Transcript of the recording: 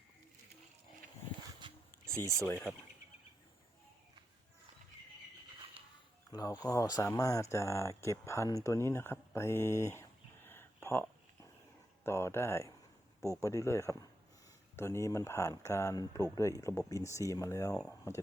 สีสวยครับ เราก็สามารถจะเก็บพันธุ์ตัวนี้นะครับ ไป เพาะ ต่อได้ปลูกไปเรื่อยๆครับ ตัวนี้มันผ่านการปลูกด้วยระบบอินทรีย์มาแล้วมันจะ